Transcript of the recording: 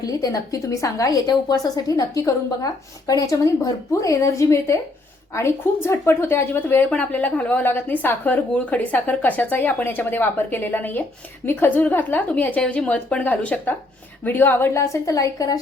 ते नक्की तुम्ही सांगा. येत्या उपवासासाठी नक्की करून बघा, कारण याच्यामध्ये भरपूर एनर्जी मिळते आणि खूप झटपट होते. अजिबात वेळ पण आपल्याला घालवावा लागत नाही. साखर, गूळ, खडीसाखर कशाचाही आपण याच्यामध्ये वापर केलेला नाहीये. मी खजूर घातला, तुम्ही याच्याऐवजी मध पण घालू शकता. व्हिडिओ आवडला असेल तर लाईक करा.